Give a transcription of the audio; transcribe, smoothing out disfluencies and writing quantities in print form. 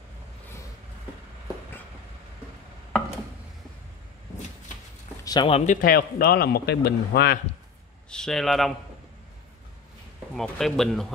Sản phẩm tiếp theo đó là một cái bình hoa Celadon. Một cái bình